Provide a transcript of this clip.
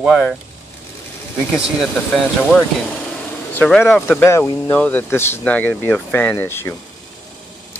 Wire, we can see that the fans are working. So right off the bat, we know that this is not going to be a fan issue.